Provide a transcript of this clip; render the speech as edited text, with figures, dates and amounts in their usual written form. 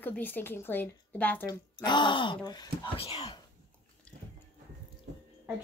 Could be stinking clean. The bathroom right across my door. Oh yeah.